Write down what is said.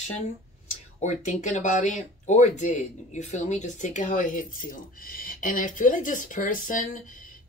Or thinking about it, or did. You feel me? Just take it how it hits you. And I feel like this person